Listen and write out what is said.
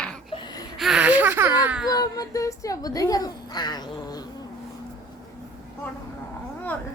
দুষ্টু আব্বু, আমার দুষ্টু আব্বু, দেখি আমি।